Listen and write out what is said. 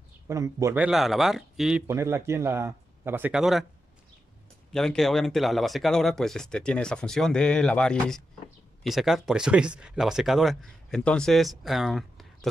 Bueno, volverla a lavar y ponerla aquí en la lavasecadora. Ya ven que obviamente la lavasecadora pues tiene esa función de lavar y secar, por eso es lavasecadora. Entonces